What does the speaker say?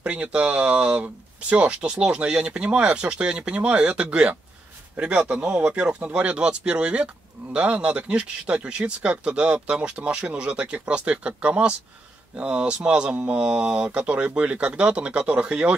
Принято все, что сложное, я не понимаю, а все, что я не понимаю, это Г. Ребята, ну, во-первых, на дворе 21 век, да, надо книжки читать, учиться как-то, да, потому что машин уже таких простых, как КамАЗ, с МАЗом, которые были когда-то, на которых и я